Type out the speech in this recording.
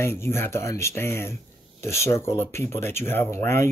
You have to understand the circle of people that you have around you.